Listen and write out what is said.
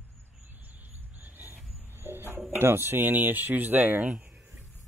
Don't see any issues there.